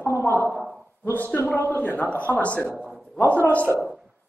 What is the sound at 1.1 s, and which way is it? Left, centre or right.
A woman's voice, left.